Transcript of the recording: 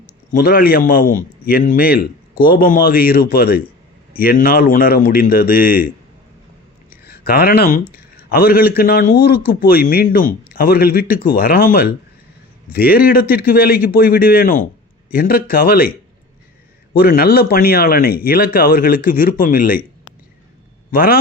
முதலாளி அம்மாவும் என் மேல் கோபமாக இருப்பது என்னால் உணர முடிந்தது. காரணம், அவர்களுக்கு நான் ஊருக்கு போய் மீண்டும் அவர்கள் வீட்டுக்கு வராமல் வேறு இடத்திற்கு வேலைக்கு போய் விடுவேனோ என்ற கவலை. ஒரு நல்ல பணியாளனை இழக்க அவர்களுக்கு விருப்பமில்லை.